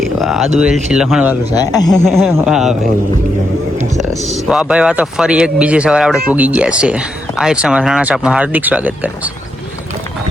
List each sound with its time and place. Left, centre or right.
0.0 s speech: centre
1.5 s speech: centre
2.0 s speech: centre
4.1 s speech: centre